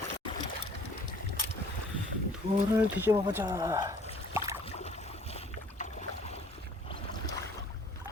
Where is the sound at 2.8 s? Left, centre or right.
Centre.